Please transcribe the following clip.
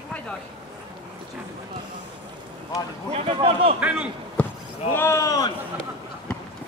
Bun!